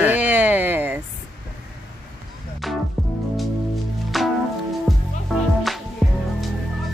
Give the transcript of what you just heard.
Yes.